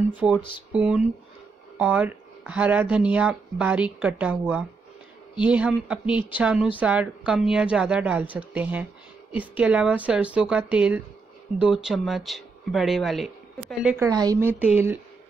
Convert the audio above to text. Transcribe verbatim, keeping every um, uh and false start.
Fourth spoon और हरा धनिया बारीक कटा हुआ। ये हम अपनी इच्छा अनुसार कम या ज़्यादा डाल सकते हैं। इसके अलावा सरसों का तेल दो चम्मच बड़े वाले। पहले कढ़ाई में तेल।